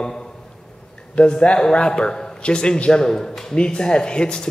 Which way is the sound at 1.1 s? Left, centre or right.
Left.